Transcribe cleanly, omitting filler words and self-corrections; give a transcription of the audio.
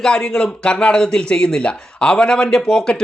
കാര്യങ്ങളും കർണാടകത്തിൽ ചെയ്യുന്നില്ല. അവനവന്റെ പോക്കറ്റ്.